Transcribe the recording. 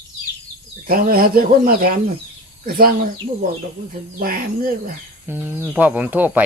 ถามไปหาเจ้าคนมาถามน่ะก็สร้างว่าบ่บอกดอกว่าสิวางเลยว่า อืมพ่อผมโทรไป